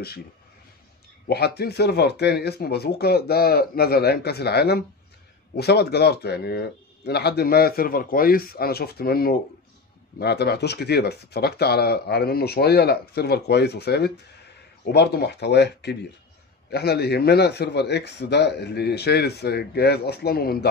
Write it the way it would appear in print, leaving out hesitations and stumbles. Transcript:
يشيله. وحاطين server تاني اسمه بازوكا، ده نزل أيام كاس العالم وثبت جدارته، يعني إلى حد ما server كويس. أنا شفت منه، ما تابعتوش كتير بس اتفرجت على منه شوية، لا server كويس وثابت وبرضه محتواه كبير. إحنا اللي يهمنا server X ده اللي شايل الجهاز أصلا ومن.